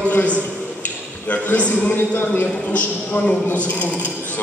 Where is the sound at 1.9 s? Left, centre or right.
Left.